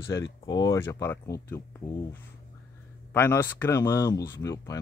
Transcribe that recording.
Misericórdia para com o teu povo. Pai, nós clamamos, meu Pai.